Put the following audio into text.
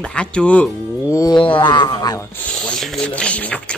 Đã chưa? Wow.